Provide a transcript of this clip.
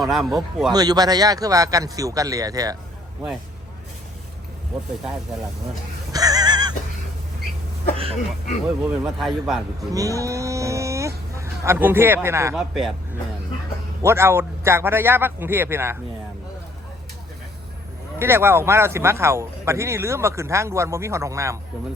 น้ำบ่ปวด มืออยู่พัทยาคือว่ากันสิวกันเหลี่ยแท้ เว้ย รถไปใช้สลัดเมื่อ โอ้ยบ่เป็นมาทายอยู่บ้านไปกิน มี อันกรุงเทพพี่นะ มาแปดแม่น วดเอาจากพัทยามากรุงเทพพี่นะ แม่น ที่เรียกว่าออกมาเราสิมาเข่าบัดที่นี่ลืมมาขึ้นทางด่วนบ่มีหอห้องน้ำ จนมัน